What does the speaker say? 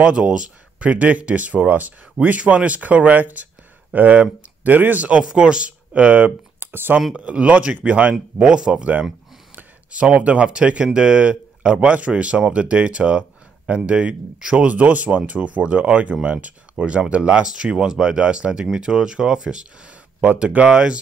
Models predict this for us. Which one is correct? There is, of course, some logic behind both of them. Some of them have taken the arbitrary some of the data and they chose those one too for their argument. For example, the last three ones by the Icelandic Meteorological Office. But the guys